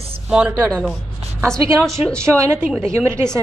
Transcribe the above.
Monitored alone, as we cannot show anything with the humidity sensor.